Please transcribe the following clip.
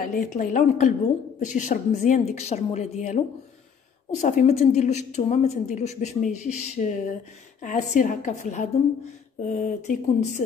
عليه طليله ونقلبو باش يشرب مزيان ديك الشرموله ديالو وصافي. ما تنديرلوش الثومه، ما تنديرلوش باش ما يجيش عسير هكا في الهضم، تيكون.